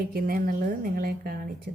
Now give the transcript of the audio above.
എന്നുള്ളത് നിങ്ങളെ കാണിച്ചു.